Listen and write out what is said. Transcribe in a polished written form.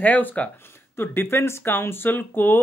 है उसका। तो डिफेंस काउंसिल को।